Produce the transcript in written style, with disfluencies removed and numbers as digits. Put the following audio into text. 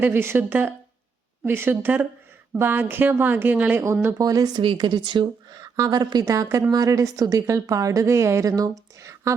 വിശുദ്ധർ ഭാഗ്യാഭാഗ്യങ്ങളെ ഒന്നുപോലെ സ്വീകരിച്ചു. അവർ പിതാക്കന്മാരുടെ സ്തുതികൾ പാടുകയായിരുന്നു.